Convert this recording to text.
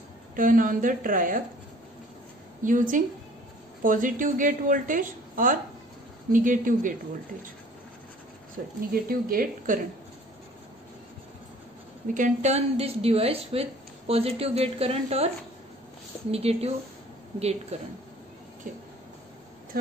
Turn on the triac using positive gate voltage or negative gate voltage. So negative gate current. We can turn this device with positive gate current or negative gate current. Okay.